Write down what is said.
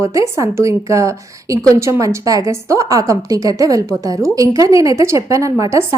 సంతు ఇంకా ఇంకొంచెం మంచి ప్యాకేజ్ తో ఆ కంపెనీకి అయితే వెళ్ళిపోతారు. ఇంకా నేనైతే చెప్పాను అనమాట,